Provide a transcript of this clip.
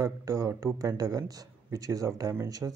Two pentagons which is of dimensions.